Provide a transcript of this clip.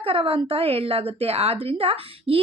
ಅಂತ ಹೇಳಲಾಗುತ್ತೆ. ಆದ್ರಿಂದ ಈ